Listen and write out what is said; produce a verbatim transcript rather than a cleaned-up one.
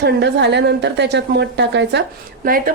थंड झाल्यानंतर त्याच्यात मध टाकायचा, नाहीतर.